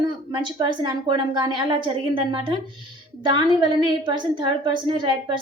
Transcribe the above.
మంచి పర్సన్ అనుకోవడం కానీ అలా జరిగిందనమాట. దాని వల్లనే ఈ పర్సన్ థర్డ్ పర్సనే రైట్ పర్సన్.